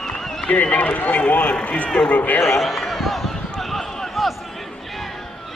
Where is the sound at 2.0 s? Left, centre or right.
Left.